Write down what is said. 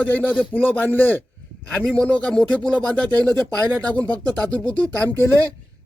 त्यानं ते पुलं बांधले. आम्ही म्हणू का मोठे पुलं बांधा, त्यानं ते पायल्या टाकून फक्त तातुरपुतूर काम केले.